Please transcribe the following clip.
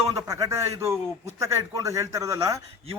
ಒಂದು ಪ್ರಕಟಣೆ, ಇದು ಪುಸ್ತಕ ಇಟ್ಕೊಂಡು ಹೇಳ್ತಾ ಇರೋದಲ್ಲ.